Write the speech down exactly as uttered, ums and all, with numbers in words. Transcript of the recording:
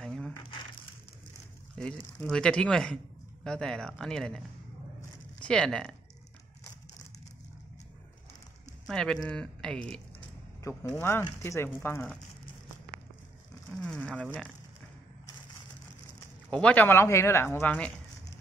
อะไรเงี้ยมั้ง หรือหรือจะทิ้งเลย แล้วแต่แล้วอันนี้อะไรเนี่ย เชี่ยเนี่ย น่าจะเป็นไอ้ จุกหูมั้งที่ใส่หูฟังเหรอ อืมอะไรวะเนี่ย ผมว่าจะเอามาร้องเพลงด้วยแหละหูฟังนี่